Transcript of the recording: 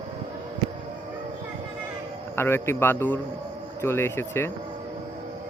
আরও একটি বাদুড় চলে এসেছে।